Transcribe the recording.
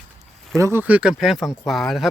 ตรงนั้นก็คือกำแพงฝั่งขวานะครับ